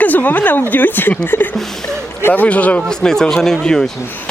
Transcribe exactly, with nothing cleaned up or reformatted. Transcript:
Кажу, бо мене вб'ють. Та ви ж вже випускниця, вже не вб'ють.